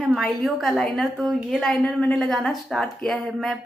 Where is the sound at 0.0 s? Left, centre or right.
Centre.